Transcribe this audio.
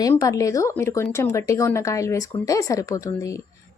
ఏం పర్లేదు, మీరు కొంచెం గట్టిగా ఉన్న కాయలు వేసుకుంటే సరిపోతుంది.